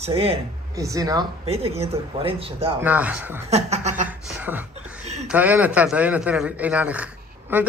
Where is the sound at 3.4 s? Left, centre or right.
Right.